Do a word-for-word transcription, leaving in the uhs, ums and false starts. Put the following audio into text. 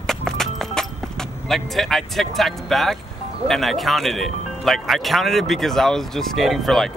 Like I tic-tacked back and I counted it. Like I counted it because I was just skating for like